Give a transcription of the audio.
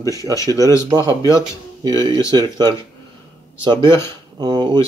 Biex għax jidher isbaħ abjad, jisir iktar sabiħ u.